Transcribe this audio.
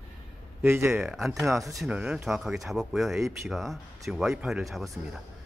예, 이제 안테나 수신을 정확하게 잡았고요. AP가 지금 와이파이를 잡았습니다.